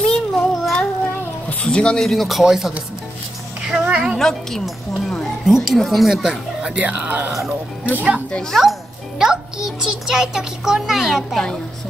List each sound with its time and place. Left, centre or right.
0.0 s child singing: centre
1.6 s music: centre
2.0 s speech: centre
3.6 s music: centre
4.2 s speech: centre
6.8 s speech: right
8.5 s a child's voice: centre